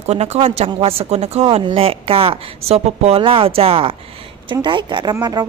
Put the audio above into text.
กลนคร จังหวัดสกลนคร และกะ สปป.ลาวจ้า จั่งใดก็ระมัดระ